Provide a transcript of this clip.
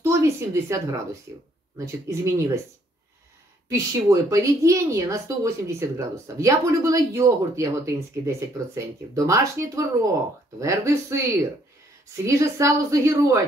180 градусів. Значит, изменилось пищевое поведение на 180 градусов. Я полюбила йогурт яготинський 10%, домашній творог, твердий сир, свіже сало з огірочком.